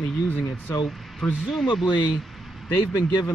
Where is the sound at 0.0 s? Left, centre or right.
Centre.